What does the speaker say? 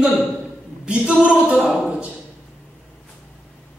건 믿음으로부터 나온 거죠.